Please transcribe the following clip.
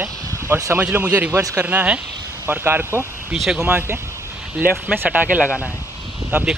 और समझ लो मुझे रिवर्स करना है और कार को पीछे घुमा के लेफ़्ट में सटा के लगाना है। तो आप देख।